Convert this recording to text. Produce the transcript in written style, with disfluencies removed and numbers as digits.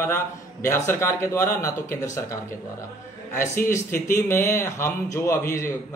बिहार सरकार के द्वारा, ना तो केंद्र सरकार के द्वारा। ऐसी स्थिति में हम जो अभी